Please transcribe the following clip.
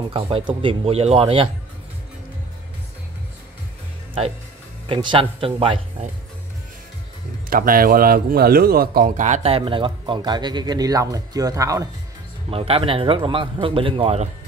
Không cần phải tốn tiền mua dây loa nữa nha. Đấy, canh xanh trưng bày. Đấy. Cặp này gọi là cũng là lướt rồi, còn cả tem này, còn cả cái ni lông này chưa tháo này, mà cái bên này rất là mắc, rất bên nước ngoài rồi.